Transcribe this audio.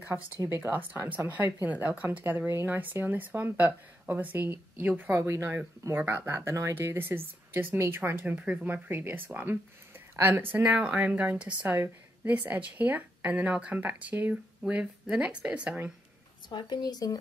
Cuffs too big last time, so I'm hoping that they'll come together really nicely on this one, but obviously you'll probably know more about that than I do. This is just me trying to improve on my previous one. So now I'm going to sew this edge here, and then I'll come back to you with the next bit of sewing. So I've been using